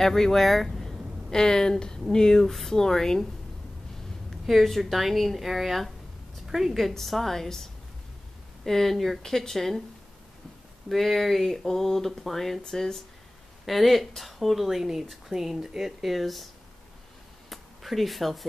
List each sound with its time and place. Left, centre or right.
0.0 s speech: centre
1.3 s speech: centre
4.5 s a woman's voice: centre
10.9 s speech: centre
17.5 s a sound: centre